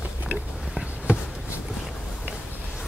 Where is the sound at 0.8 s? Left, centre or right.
Right.